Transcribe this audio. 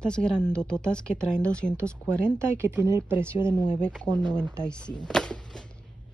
Estas grandototas que traen 240 y que tienen el precio de $9.95.